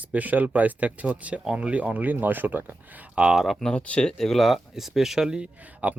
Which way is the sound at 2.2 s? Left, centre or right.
Right.